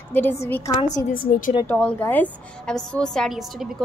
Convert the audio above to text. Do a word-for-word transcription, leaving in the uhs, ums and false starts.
There is, we can't see this nature at all, guys. I was so sad yesterday because.